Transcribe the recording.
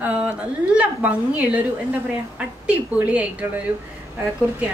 നല്ല ഭംഗിയുള്ളൊരു, എന്താ പറയുക, അടിപൊളിയായിട്ടുള്ളൊരു കുർത്തിയാണ്.